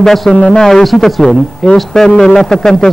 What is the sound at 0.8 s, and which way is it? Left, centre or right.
A man's voice, centre.